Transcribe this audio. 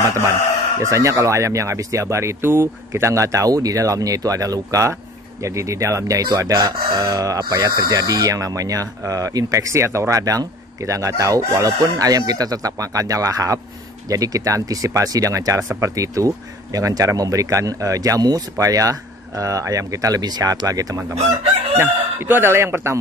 Teman-teman. Biasanya kalau ayam yang habis diabar itu kita nggak tahu di dalamnya itu ada luka. Jadi di dalamnya itu ada terjadi yang namanya infeksi atau radang. Kita nggak tahu. Walaupun ayam kita tetap makannya lahap. Jadi kita antisipasi dengan cara seperti itu, dengan cara memberikan jamu supaya ayam kita lebih sehat lagi teman-teman. Nah, itu adalah yang pertama.